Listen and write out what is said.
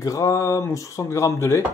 Grammes ou 60 grammes de lait.